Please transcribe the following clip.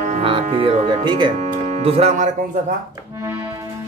हाँ क्लियर हो गया, ठीक है। दूसरा हमारा कौन सा था?